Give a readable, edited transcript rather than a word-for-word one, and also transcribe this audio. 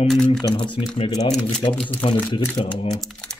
Dann hat sie nicht mehr geladen. Also ich glaube, das ist meine dritte, aber.